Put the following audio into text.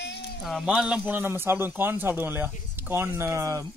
மால்லாம் போனால் நம்ம சாப்பிடுவோம், கார்ன் சாப்பிடுவோம் இல்லையா? கார்ன்.